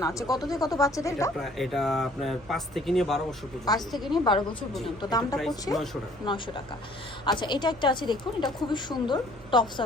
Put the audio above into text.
আছে কত থেকে কত বাচ্চাদের এটা? এটা আপনার 5 থেকে নিয়ে 12 বছর পর্যন্ত। 5 থেকে নিয়ে 12 বছর পর্যন্ত। দামটা পড়ছে 900 টাকা। 900 টাকা। আচ্ছা, এটা একটা আছে দেখুন, এটা খুবই সুন্দর টপস।